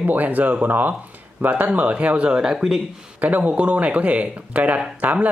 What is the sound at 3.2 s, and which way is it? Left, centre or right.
Speech, right.